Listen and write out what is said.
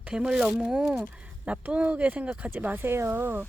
뱀을 너무 나쁘게 생각하지 마세요.